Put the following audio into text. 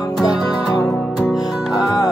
Gone.